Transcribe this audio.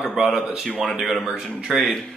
Brought up that she wanted to go to Merchant and Trade.